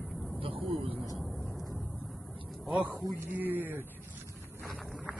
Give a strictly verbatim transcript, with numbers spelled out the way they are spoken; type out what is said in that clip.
Да хуй его знает. Охуеть.